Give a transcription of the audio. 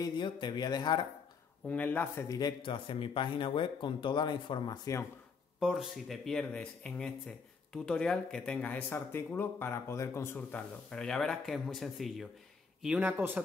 Vídeo te voy a dejar un enlace directo hacia mi página web con toda la información, por si te pierdes en este tutorial, que tengas ese artículo para poder consultarlo. Pero ya verás que es muy sencillo. Y una cosa